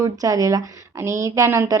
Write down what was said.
झालेला. आणि त्यानंतर.